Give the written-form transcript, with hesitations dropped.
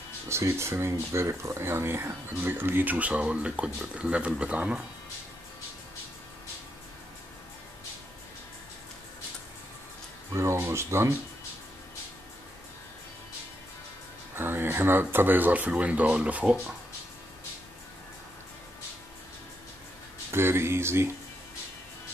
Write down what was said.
See it filling very، يعني ال e-juice أو ال liquid ال level بتاعنا. We're almost done. يعني هنا ابتدى يظهر في ال window اللي فوق. Very easy.